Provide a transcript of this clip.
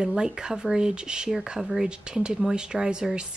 Light coverage, sheer coverage, tinted moisturizer,